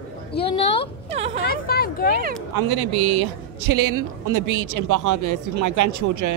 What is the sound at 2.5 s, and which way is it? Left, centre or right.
Speech, right.